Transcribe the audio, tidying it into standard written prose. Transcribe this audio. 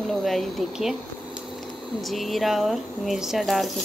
लो guys देखिए जीरा और मिर्चा डाल चुके।